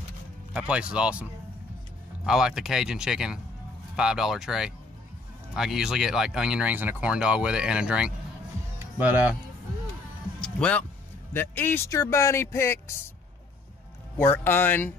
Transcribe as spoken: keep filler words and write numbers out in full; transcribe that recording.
That place is awesome. I like the Cajun chicken, five dollar tray. I usually get like onion rings and a corn dog with it and a drink. But, uh, well, the Easter Bunny picks were